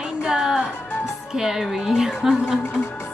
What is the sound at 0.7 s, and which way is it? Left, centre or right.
Music, left.